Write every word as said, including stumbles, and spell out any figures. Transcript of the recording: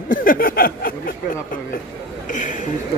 Vamos esperar para ver. Vamos esperar.